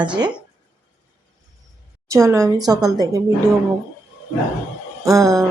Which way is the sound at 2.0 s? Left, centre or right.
Centre.